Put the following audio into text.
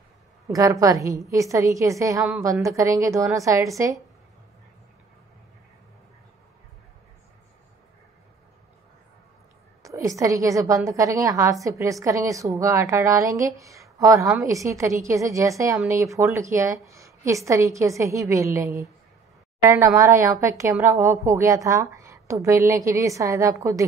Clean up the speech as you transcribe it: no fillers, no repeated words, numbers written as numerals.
घर पर ही। इस तरीके से हम बंद करेंगे दोनों साइड से। तो इस तरीके से बंद करेंगे, हाथ से प्रेस करेंगे, सूखा आटा डालेंगे और हम इसी तरीके से जैसे हमने ये फोल्ड किया है इस तरीके से ही बेल लेंगे। फ्रेंड, हमारा यहाँ पे कैमरा ऑफ हो गया था तो बेलने के लिए शायद आपको दिख।